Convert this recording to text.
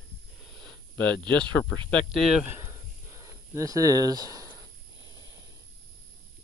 But just for perspective, this is